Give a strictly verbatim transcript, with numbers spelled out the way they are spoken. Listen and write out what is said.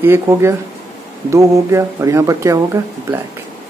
एक हो गया, दो हो गया, और यहाँ पर क्या होगा, ब्लैक।